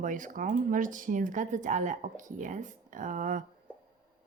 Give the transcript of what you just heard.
Wojsko. Możecie się nie zgadzać, ale oki jest.